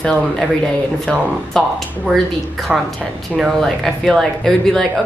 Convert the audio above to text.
Film every day and film thought-worthy content, you know? Like, I feel like it would be like,